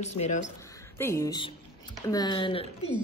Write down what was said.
Tomatoes, the usual. And then